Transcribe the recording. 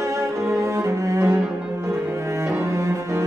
(no speech)